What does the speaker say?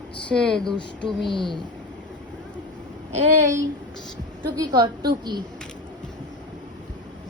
সে দুষ্টুমি। এই টুকি কর, টুকি।